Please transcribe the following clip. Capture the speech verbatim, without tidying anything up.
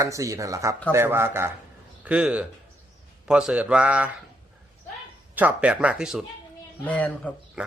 กันสี่นั่นแหละครับ ครับ แต่ว่ากะคือ พอเสิร์ชว่า ชอบแปดมากที่สุด แมนครับ นะ